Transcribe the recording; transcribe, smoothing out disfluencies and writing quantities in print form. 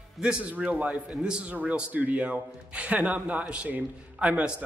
This is real life and this is a real studio, and I'm not ashamed. I messed